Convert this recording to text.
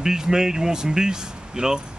Beef, man, you want some beef? You know?